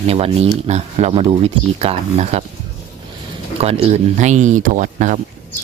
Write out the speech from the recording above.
ในวันนี้นะเรามาดูวิธีการนะครับ ก่อนอื่นให้ถอดนะครับ